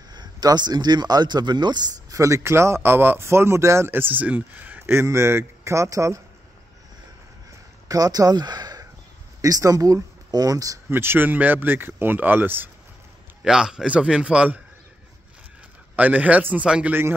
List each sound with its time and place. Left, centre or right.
0.1 s speech: right
2.1 s speech: right
7.9 s speech: right
9.4 s speech: right
10.9 s speech: right
13.4 s a man's voice: centre
16.0 s a man's voice: right